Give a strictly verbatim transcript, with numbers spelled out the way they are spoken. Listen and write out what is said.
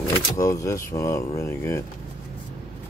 They close this one up really good.